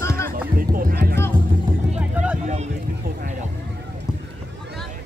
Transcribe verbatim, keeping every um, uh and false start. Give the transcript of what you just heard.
Bấm đến cột hai rồi. Đi đâu đến cột hai đâu.